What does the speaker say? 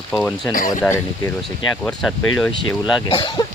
પવન છે ને વધારે નીકળ્યો છે, ક્યાંક વરસાદ પડ્યો હશે એવું લાગે.